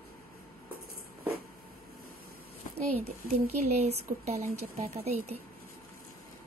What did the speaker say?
ఇది దీనికి లేస్ కుట్టాలని చెప్పా కదా, ఇది.